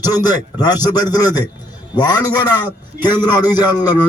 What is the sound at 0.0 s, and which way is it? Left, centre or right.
A man's voice, centre.